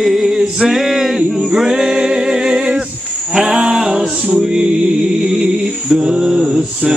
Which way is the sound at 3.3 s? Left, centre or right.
Centre.